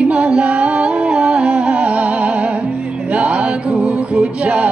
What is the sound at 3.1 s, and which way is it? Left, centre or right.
Male singing, right.